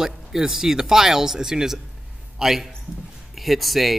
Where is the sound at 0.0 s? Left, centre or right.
Centre.